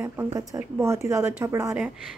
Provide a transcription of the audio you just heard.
Pankaj sir बहुत ही ज़्यादा अच्छा पढ़ा रहे हैं।